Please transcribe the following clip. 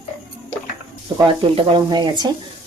তো কড়ার তেলটা গরম হয়ে গেছে।